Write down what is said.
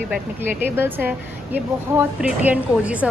बैठने के लिए टेबल्स है। ये बहुत प्रिटी एंड कोजी सा।